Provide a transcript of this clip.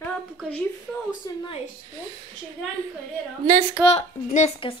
Покажи FIFA 18, че играем кариера. Днеска.